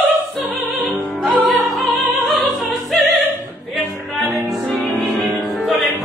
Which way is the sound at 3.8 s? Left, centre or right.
Left.